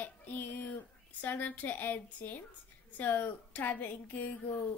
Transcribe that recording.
You sign up to AdSense. So type it in Google.